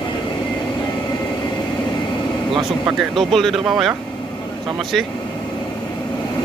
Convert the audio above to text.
Langsung pakai double dia dari bawah ya. Sama sih.